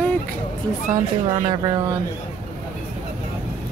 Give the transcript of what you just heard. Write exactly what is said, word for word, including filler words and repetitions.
It's a Santa run, everyone.